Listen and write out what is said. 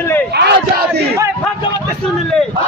ले आजादी। भगवत सुन ले।